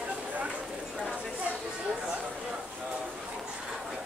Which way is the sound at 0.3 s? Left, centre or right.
Right.